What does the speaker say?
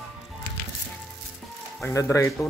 Pag na-dry ito,